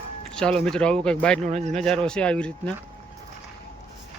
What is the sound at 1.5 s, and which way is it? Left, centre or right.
Speech, right.